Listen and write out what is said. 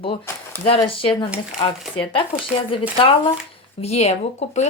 Бо зараз ще на них акція. Також я завітала в Єву, купила.